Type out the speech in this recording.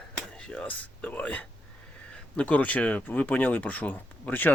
Сейчас, давай. Ну, короче, ви поняли, про що. Рычаг.